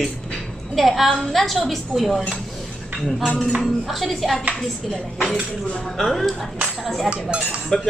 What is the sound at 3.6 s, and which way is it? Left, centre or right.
A man's voice, centre.